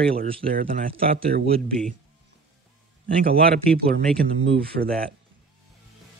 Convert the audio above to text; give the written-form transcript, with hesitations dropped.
Trailers there than I thought there would be. I think a lot of people are making the move for that.